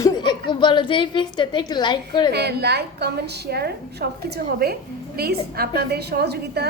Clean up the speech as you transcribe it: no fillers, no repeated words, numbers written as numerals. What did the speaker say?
খুব বলো যে এই পেজটাতে একটু লাইক করে দেন। হ্যাঁ, like, comment, share সব কিছু হবে। প্লিজ আপনাদের সহযোগিতা।